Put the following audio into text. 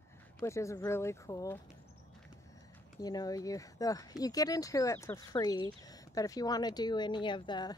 which is really cool. You know, you get into it for free, but if you want to do any of the